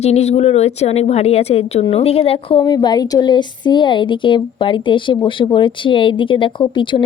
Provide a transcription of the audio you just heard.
জিনিসগুলো রয়েছে অনেক ভারী আছে এর জন্য। এদিকে দেখো আমি বাড়ি চলে এসেছি, আর এদিকে বাড়িতে এসে বসে পড়েছি। এইদিকে দেখো পিছনে।